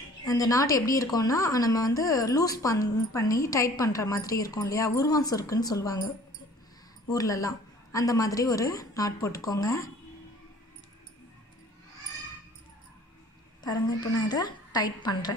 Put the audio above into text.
அந்த நாட் எப்படி இருக்கும்னா, நம்ம வந்து லூஸ் பண்ணி டைட் பண்ணுற மாதிரி இருக்கும் இல்லையா, உருவம் சுருக்குன்னு சொல்லுவாங்க ஊர்லலாம். அந்த மாதிரி ஒரு நாட் போட்டுக்கோங்க. பாருங்கள், இப்போ நான் இதை டைட் பண்ணுறேன்.